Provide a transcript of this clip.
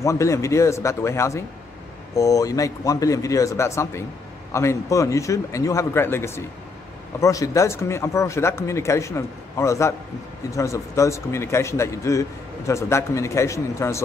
1 billion videos about the warehousing, or you make 1 billion videos about something, I mean, put it on YouTube and you'll have a great legacy. I promise you, I promise you that communication, and that in terms of those communication that you do, in terms of that communication, in terms